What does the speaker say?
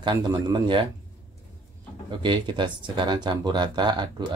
Kan teman-teman ya. Oke, kita sekarang campur rata, aduk.